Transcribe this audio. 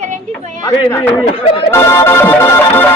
விழி, விழி, விழி.